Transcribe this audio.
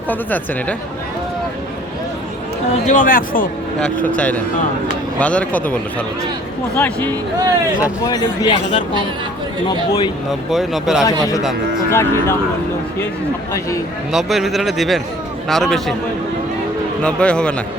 কত চাচ্ছেন এটা? যেভাবে 100। 100 চাইলেন। হ্যাঁ। বাজারে কত বললো সর্বোচ্চ? 85, 90, 2-1 হাজার কম, 90। 90, 90-এর আশেপাশে দাম দিচ্ছে। 85 দাম বললো, 86, 87। 90-এর ভিতরে হলে দিবেন না আরো বেশি? 90 হবে না।